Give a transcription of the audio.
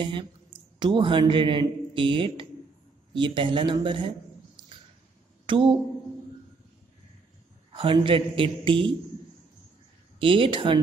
हैं 208, ये पहला नंबर है, 280, 800।